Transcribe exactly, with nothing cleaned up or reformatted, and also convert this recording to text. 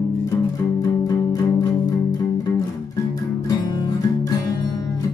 (no speech)